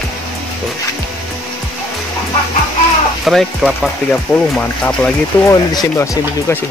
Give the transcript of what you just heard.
Tuh. Trek kelapak 30 mantap lagi tuh. Oh, ini disimulasi juga sih.